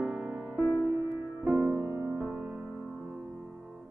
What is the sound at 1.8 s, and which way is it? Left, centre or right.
Music, right.